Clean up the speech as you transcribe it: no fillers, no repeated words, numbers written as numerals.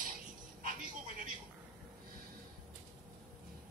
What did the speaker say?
Amigo o enemigo.